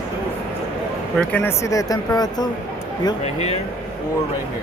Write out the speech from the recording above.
Where can I see the temperature? Here? Right here or right here.